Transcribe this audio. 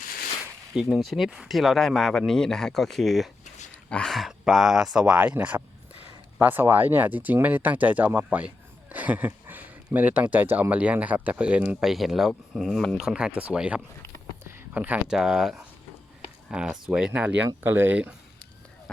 อีกหนึ่งชนิดที่เราได้มาวันนี้นะฮะก็คือ ปลาสวายนะครับ ปลาสวายเนี่ยจริงๆ ไม่ได้ตั้งใจจะเอามาปล่อย ไม่ได้ตั้งใจจะเอามาเลี้ยงนะครับ แต่เผอิญไปเห็นแล้วมันค่อนข้างจะสวยครับ ค่อนข้างจะ สวยน่าเลี้ยงก็เลย